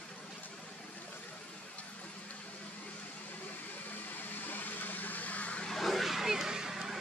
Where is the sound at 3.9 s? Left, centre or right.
Left.